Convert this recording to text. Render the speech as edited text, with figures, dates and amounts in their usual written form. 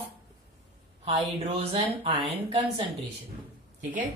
hydrogen ion concentration, ठीक है।